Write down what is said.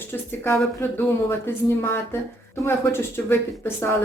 Щось цікаве придумувати, знімати. Тому я хочу, щоб ви підписали.